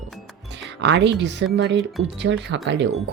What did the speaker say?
আর এই ডিসেম্বরের উজ্জ্বল সকালেও।